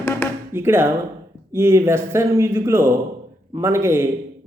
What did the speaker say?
ఇక్కడ ఈ వెస్ట్రన్ మ్యూజిక్లో మనకి.